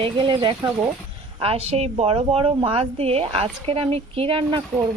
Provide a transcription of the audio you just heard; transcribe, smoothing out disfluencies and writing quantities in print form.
গেলে দেখাবো। আর সেই বড় বড় মাছ দিয়ে আজকের আমি কি রান্না করব।